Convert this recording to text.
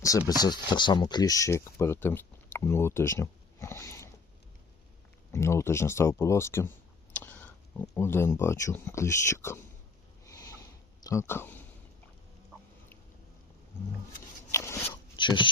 Сипеться так само кліщ, як перед тим минулого тижня. Минулого тижня ставив полоски. Один бачу кліщик. Так.